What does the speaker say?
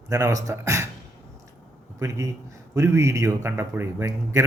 ഇതാണ് അവസ്ഥ. അപ്പോൾ എനിക്ക് ഒരു വീഡിയോ കണ്ടപ്പോഴേ ഭയങ്കര.